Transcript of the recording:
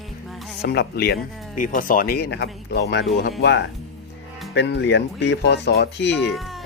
สำหรับเหรียญปีพศนี้นะครับ เรามาดูครับว่า เป็นเหรียญปีพศที่